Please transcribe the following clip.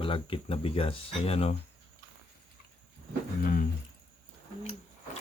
Malagkit na bigas. Ayan o.